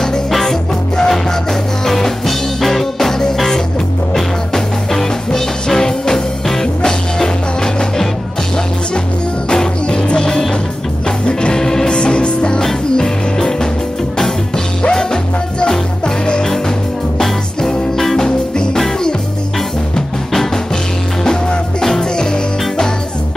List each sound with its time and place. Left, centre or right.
0.3 s music: centre
4.9 s music: centre
9.5 s music: left
11.5 s music: centre
11.9 s music: left
12.9 s music: centre
14.8 s music: left
17.9 s music: centre
21.2 s music: left